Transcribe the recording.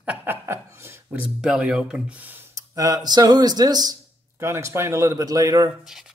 With his belly open. So who is this? Gonna explain a little bit later.